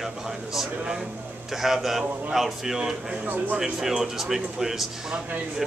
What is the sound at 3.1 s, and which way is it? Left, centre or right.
Speech, right.